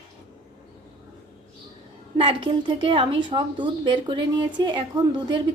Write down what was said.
নারকেল থেকে আমি সব দুধ বের করে নিয়েছি। এখন দুধের